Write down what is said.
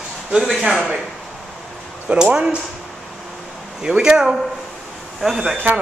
Look at the counterweight. Let's go to 1. Here we go. Look at that counterweight.